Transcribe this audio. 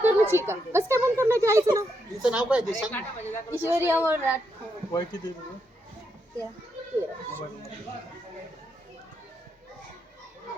करण्याची का? कसं काय बंद करणार ते आईचं नाव? तिचं नाव काय ते सांग. ईश्वरी अमर राठोड. वय किती आहे तुझं? 13. 13. Mobile number.